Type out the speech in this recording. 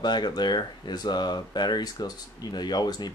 Bag up there is batteries, because you know you always need.